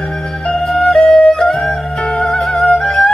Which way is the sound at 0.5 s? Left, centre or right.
Centre.